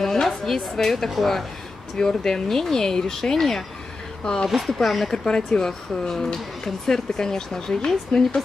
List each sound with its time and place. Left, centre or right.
0.0 s a woman's voice: centre
2.0 s speech: centre
4.2 s speech: left
4.6 s speech: centre
5.1 s speech: centre